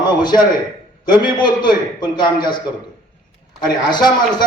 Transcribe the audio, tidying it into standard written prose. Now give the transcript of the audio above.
हुशार आहे, कमी बोलतोय पण काम जास्त करतोय. आणि अशा माणसाला.